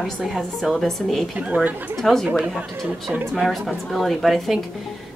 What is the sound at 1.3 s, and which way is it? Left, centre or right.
Speech, right.